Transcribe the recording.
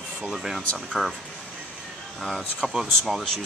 Full advance on the curve. There's a couple of the small issues.